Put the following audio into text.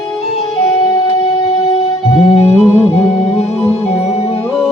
हो.